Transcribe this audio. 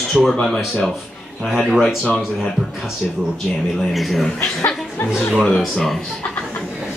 Tour by myself, and I had to write songs that had percussive little jammy lammies in them. And this is one of those songs.